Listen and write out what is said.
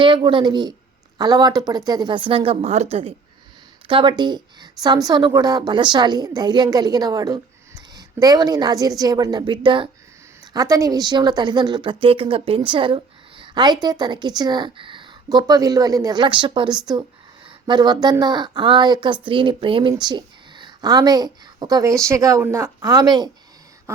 చేయకూడనివి అలవాటు పడితే అది వ్యసనంగా మారుతుంది. కాబట్టి సంసోను కూడా బలశాలి, ధైర్యం కలిగిన వాడు, దేవుని నాజీరు చేయబడిన బిడ్డ. అతని విషయంలో తల్లిదండ్రులు ప్రత్యేకంగా పెంచారు. అయితే తనకిచ్చిన గొప్ప విలువల్ని నిర్లక్ష్యపరుస్తూ మరి వద్దన్న ఆ యొక్క స్త్రీని ప్రేమించి ఆమె ఒక వేశ్యగా ఉన్న ఆమె.